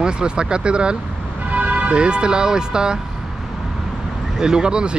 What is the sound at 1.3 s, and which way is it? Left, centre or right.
Speech, right.